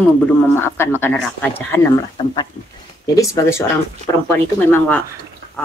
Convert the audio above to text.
Belum memaafkan, maka neraka jahanam lah tempatnya. Jadi sebagai seorang perempuan itu memang.